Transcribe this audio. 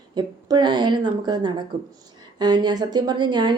എപ്പോഴായാലും നമുക്കത് നടക്കും. ഞാൻ സത്യം പറഞ്ഞാൽ ഞാൻ.